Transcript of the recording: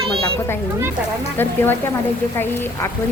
तुम्हाला दाखवत आहे मी. तर तेव्हाच्या माझ्या जे काही आठवणी.